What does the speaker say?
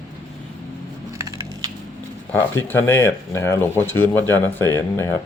พระพิฆเนศนะฮะหลวงพ่อชื้นวัดญาณเสนนะครับ